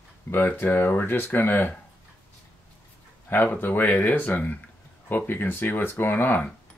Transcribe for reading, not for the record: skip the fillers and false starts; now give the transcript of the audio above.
But we're just going to have it the way it is and hope you can see what's going on.